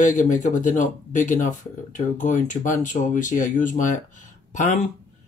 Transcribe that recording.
Burger maker, but they're not big enough to go into bun, so obviously I use my pan.